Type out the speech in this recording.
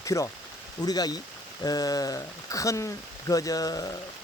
우리가 큰.